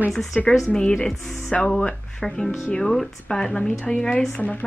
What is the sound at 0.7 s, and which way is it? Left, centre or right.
Speech, centre.